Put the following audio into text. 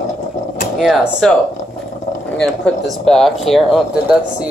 Yeah, so I'm going to put this back here. Oh, did that see?